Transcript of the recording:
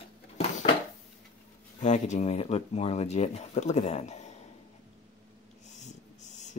Packaging made it look more legit, but look at that.